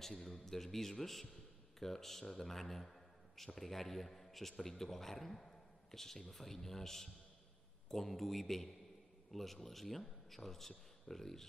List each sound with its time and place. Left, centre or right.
0.0 s a man's voice: centre